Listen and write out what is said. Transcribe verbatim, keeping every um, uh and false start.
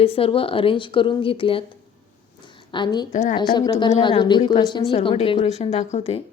सर्व अरेंज करून घेतल्यात आणि अशा तर आता मी तुम्हाला प्रकारे माझं डेकोरेशनही रांगोळीपासून सर्व डेकोरेशन दाखवते.